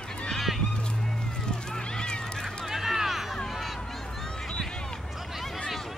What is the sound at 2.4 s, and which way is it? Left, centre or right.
Run, centre.